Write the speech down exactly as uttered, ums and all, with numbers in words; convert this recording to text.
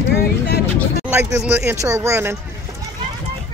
I like this little intro running.